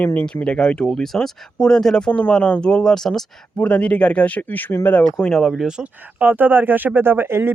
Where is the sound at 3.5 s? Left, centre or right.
Left.